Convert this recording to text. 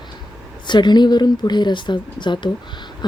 चढणीवरून पुढे रस्ता जातो.